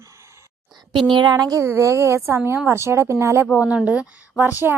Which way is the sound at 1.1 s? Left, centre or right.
Right.